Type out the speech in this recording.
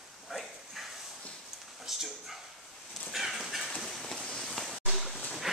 Right? Let's do it.